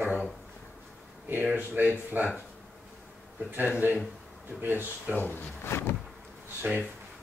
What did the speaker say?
Ears laid flat, pretending to be a stone, safe.